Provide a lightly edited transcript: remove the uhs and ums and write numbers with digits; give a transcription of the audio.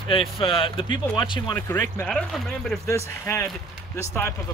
If the people watching want to correct me, I don't remember if this had this type of a